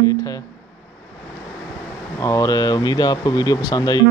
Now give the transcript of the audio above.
Rate है। और उम्मीद है आपको वीडियो पसंद आई।